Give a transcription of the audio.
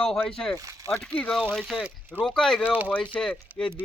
હોય છે, અટકી ગયો હોય છે, રોકાઈ ગયો હોય છે, એ.